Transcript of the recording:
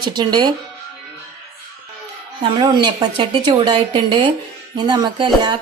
വെച്ചിട്ടുണ്ട്. നമ്മൾ ഉണ്ണിയപ്പച്ചട്ടി ചൂടായിട്ടുണ്ട്. ഇനി നമുക്ക് എല്ലാ